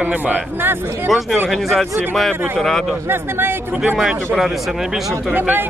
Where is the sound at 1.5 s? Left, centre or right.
Centre.